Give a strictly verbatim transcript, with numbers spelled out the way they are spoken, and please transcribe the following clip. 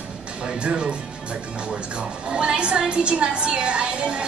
If I do, I'd like to know where it's going. When I started teaching last year, I didn't really